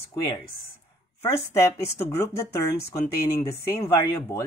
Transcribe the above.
Squares. First step is to group the terms containing the same variable.